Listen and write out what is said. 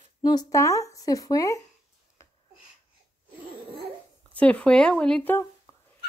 ¿No está? ¿Se fue? ¿Se fue, abuelito?